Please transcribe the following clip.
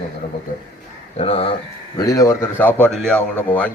நமக்கு. ஏன்னா வெளியில் ஒருத்தர் சாப்பாடு இல்லையா, அவங்க நம்ம வாங்கி.